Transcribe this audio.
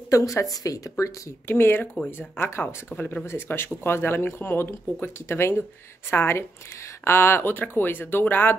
Tão satisfeita, porque, primeira coisa, a calça que eu falei pra vocês, que eu acho que o cos dela me incomoda um pouco aqui, tá vendo? Essa área. A outra coisa, dourado.